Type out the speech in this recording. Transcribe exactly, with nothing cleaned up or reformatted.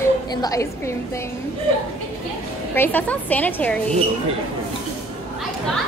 In the ice cream thing. Grace, that's not sanitary.